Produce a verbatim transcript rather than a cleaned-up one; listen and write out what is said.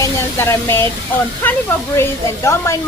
Kenyans that I met on Carnival Breeze, and don't mind.